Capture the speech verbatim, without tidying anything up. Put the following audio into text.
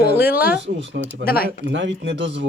Ус- Усно, типа, Давай. на- навіть не дозволила.